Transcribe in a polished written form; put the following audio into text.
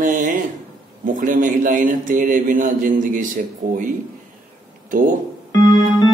मुखड़े में ही लाइन है, तेरे बिना जिंदगी से कोई तो।